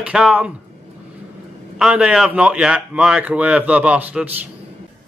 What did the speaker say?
Can. And I have not yet microwaved the bastards.